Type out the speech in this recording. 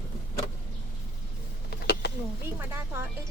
หนูวิ่งมาได้เพราะเอ๊ะ